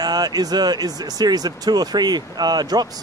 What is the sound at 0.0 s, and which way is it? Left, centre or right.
Speech, right.